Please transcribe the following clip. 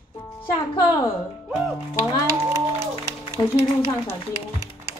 下课，晚安，回去路上小心。